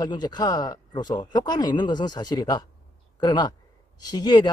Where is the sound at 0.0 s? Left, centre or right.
Centre.